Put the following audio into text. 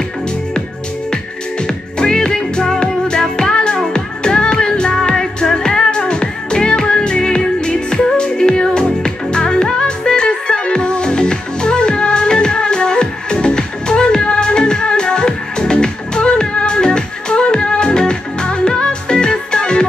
Freezing cold that follow, loving like an arrow, it will lead me to you. I'm lost in this summer. Oh na na na na, oh na na na na, oh na na, oh na na. I'm lost in this summer.